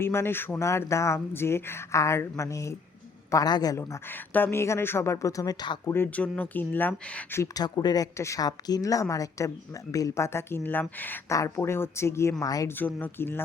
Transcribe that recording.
পরিমাণে সোনার দাম যে আর মানে পারা গেল না। তো আমি এখানে সবার প্রথমে ঠাকুরের জন্য কিনলাম, শিব ঠাকুরের একটা সাপ কিনলাম আর একটা বেলপাতা কিনলাম। তারপরে হচ্ছে গিয়ে মায়ের জন্য কিনলাম।